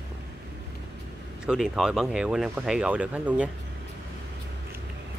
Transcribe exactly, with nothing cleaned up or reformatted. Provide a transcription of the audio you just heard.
Số điện thoại bản hiệu anh em có thể gọi được hết luôn nha.